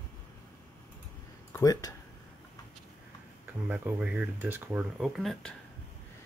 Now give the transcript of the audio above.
Quit. Come back over here to Discord and open it.